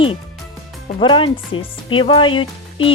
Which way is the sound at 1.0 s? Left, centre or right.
Left.